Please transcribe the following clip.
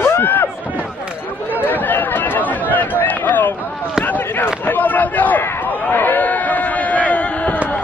Uh-oh.